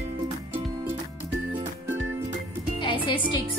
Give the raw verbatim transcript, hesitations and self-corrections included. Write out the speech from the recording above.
ऐसे स्टिक्स।